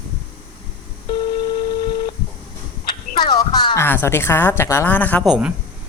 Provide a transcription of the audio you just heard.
ฮัลโหลค่ะ สวัสดีครับจากลาล่านะครับผม